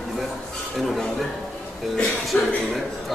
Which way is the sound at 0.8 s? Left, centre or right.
Centre.